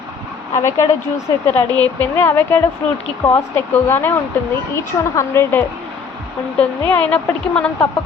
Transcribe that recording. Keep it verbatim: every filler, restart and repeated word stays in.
Avocado juice అయితే ready అయిపోయింది. Avocado ఫ్రూట్కి cost ఎక్కువగానే ఉంటుంది. Each one hundred ఉంటుంది. అయినప్పటికీ మనం తప్పకుండా.